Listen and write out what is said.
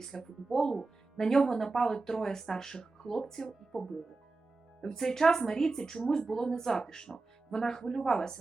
Після футболу на нього напали троє старших хлопців і побили. В цей час Марійці чомусь було незатишно, вона хвилювалася.